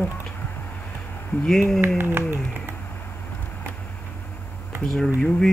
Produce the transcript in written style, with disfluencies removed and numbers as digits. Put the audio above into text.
Yay! Preserve UV.